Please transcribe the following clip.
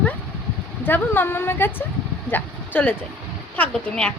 যাবো মাম্মামের কাছে, যা চলে যাই, থাকো তুমি।